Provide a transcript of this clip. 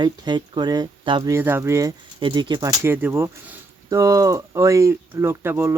Hate hate করে দাবড়িয়ে দাবড়িয়ে এদিকে পাঠিয়ে দেব। তো ওই লোকটা বলল।